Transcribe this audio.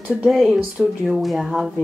Today in studio we are having